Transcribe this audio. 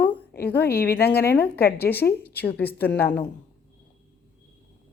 ఇగో ఈ విధంగా నేను కట్ చేసి చూపిస్తున్నాను.